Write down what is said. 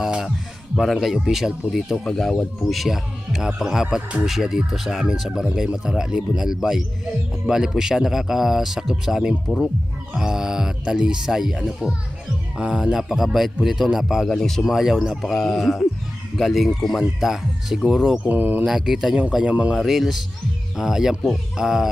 Barangay official po dito, kagawad po siya. Pang-apat po siya dito sa amin sa Barangay Matara, Libon, Albay. At bali po siya nakakasakop sa aming purok, Talisay. Ano po? Napakabait po nito, napakagaling sumayaw, napakagaling kumanta. Siguro kung nakita nyo ang kanyang mga reels, ayan po,